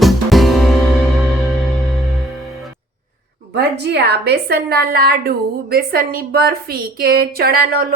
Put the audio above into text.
ભજીયા, બેસનના લાડુ, બેસનની બરફી કે ચણાનો.